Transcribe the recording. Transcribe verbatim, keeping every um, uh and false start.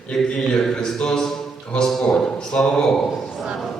Який є Христос Господь. Слава Богу!